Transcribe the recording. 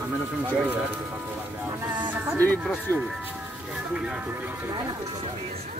A meno che non ci Le vibrazioni.